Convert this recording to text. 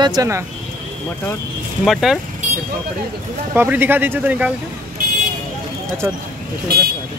चना, मटर, मटर, पापड़ी दिखा दीजिए तो निकाल के। अच्छा।